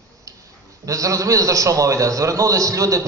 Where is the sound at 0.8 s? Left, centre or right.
Right.